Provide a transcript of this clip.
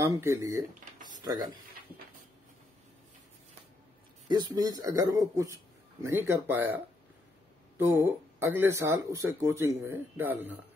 के लिए स्ट्रगल। इस बीच अगर वो कुछ नहीं कर पाया तो अगले साल उसे कोचिंग में डालना।